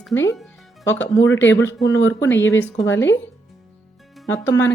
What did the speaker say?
ఒక 3 టేబుల్ స్పూన్ల వరకు నెయ్యి వేసుకోవాలి. మొత్తం.